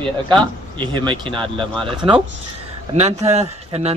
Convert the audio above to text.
እቃ ይሄ መኪና አለ ማለት ነው። እናንተ ከእናንተ።